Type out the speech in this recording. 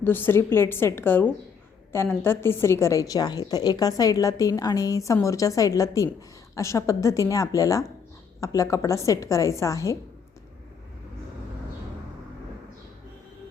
दुसरी plate set करू, त्यानंतर तिसरी करायची आहे. तर एका साईडला 3 आणि समोरच्या साईडला 3 अशा पद्धतीने आपल्याला आपला कपडा सेट करायचा आहे.